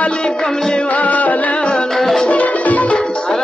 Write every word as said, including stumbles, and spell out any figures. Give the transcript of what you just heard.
कमली वाला।